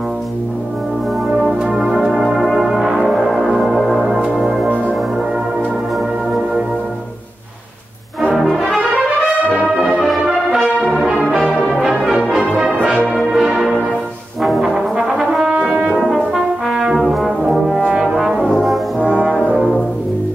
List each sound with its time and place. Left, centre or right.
1.6 s music: centre
8.5 s brass instrument: centre
10.0 s brass instrument: centre
12.3 s music: centre
13.3 s change ringing: centre
15.3 s brass instrument: centre
16.0 s brass instrument: centre
16.8 s brass instrument: centre
18.9 s brass instrument: right